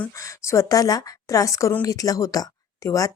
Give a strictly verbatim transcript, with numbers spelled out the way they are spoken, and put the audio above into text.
स्वतःला त्रास करून घेतला होता. तेव्हा.